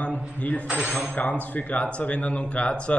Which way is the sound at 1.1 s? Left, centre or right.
Left.